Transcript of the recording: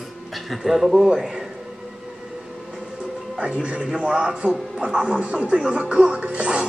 Clever boy. I'd usually be more artful, but I'm on something of a clock.